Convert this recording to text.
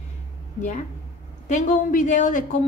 ¿Ya? Tengo un video de cómo